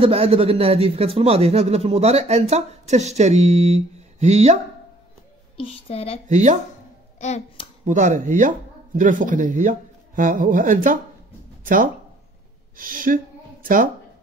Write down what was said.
دابا قلنا هذه كانت في الماضي، هنا قلنا في المضارع أنت تشتري. هي اشترت. هي مضارع، هي نديرها الفوق هنا، هي ها هو أنت ت ش ت.